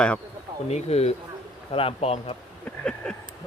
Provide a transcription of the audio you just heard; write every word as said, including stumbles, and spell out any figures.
ครับ คนนี้คือพระรามปลอมครับ